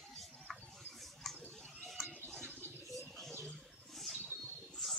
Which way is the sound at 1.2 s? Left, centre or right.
Centre.